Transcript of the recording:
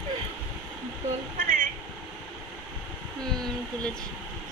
তুলেছি।